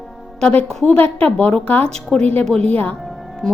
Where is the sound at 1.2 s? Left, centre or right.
Left.